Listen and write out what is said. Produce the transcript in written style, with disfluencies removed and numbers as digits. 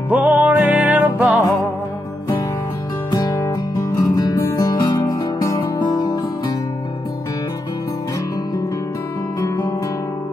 Born in a barn.